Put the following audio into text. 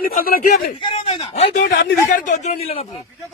আপনি ফালতু না কি আপনি? এই তো আপনি ভিখারি, তো ওর জন্য নিলেন আপনি।